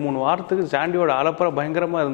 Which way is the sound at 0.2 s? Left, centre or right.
Left.